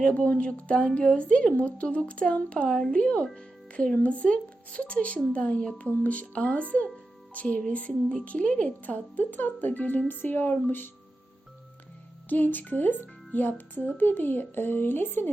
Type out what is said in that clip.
Boncuktan gözleri mutluluktan parlıyor. Kırmızı su taşından yapılmış ağzı çevresindekilere tatlı tatlı gülümsüyormuş. Genç kız yaptığı bebeği öylesine